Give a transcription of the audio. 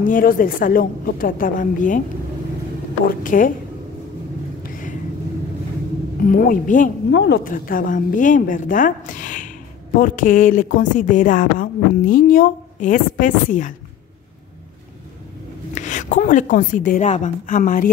Compañeros del salón lo trataban bien? ¿Por qué? Muy bien, no lo trataban bien, ¿verdad? Porque le consideraban un niño especial. ¿Cómo le consideraban a María?